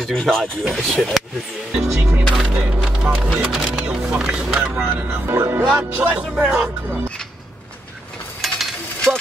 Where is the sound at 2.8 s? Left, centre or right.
Centre.